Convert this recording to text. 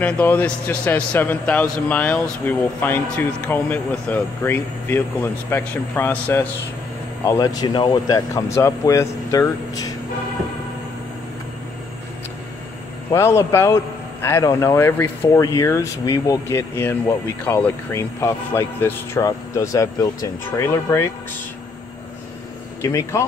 Although this just has 7,000 miles, we will fine-tooth comb it with a great vehicle inspection process. I'll let you know what that comes up with. Dirt. Well, about, I don't know, every 4 years we will get in what we call a cream puff like this truck. Does have built-in trailer brakes. Give me a call.